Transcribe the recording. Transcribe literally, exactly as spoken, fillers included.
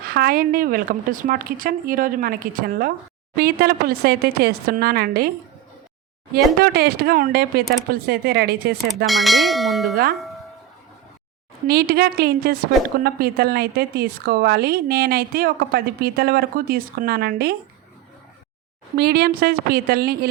Hi అండి, welcome to smart kitchen. ఈరోజు మన కిచెన్లో పీతల పులుసు అయితే చేస్తున్నానండి. ఎంతో టేస్ట్గా ఉండే పీతల పులుసు అయితే రెడీ చేసేద్దామండి. ముందుగా నీట్గా క్లీన్ చేసి పెట్టుకున్న పీతలను అయితే తీసుకోవాలి. నేనైతే ఒక పది పీతల వరకు తీసుకున్నానండి. Medium size పీతల్ని.